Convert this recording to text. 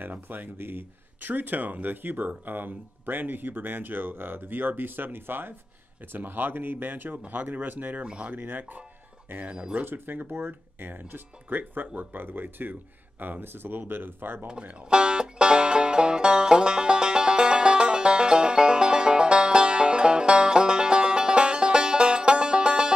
And I'm playing the Truetone, the Huber, brand new Huber banjo, the VRB 75. It's a mahogany banjo, mahogany resonator, mahogany neck, and a rosewood fingerboard, and just great fretwork, by the way, too. This is a little bit of Fireball Mail.